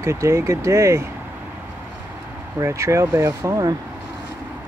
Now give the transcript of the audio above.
Good day, good day. We're at Trailbale Farm.